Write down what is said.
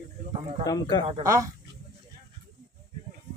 ಆ?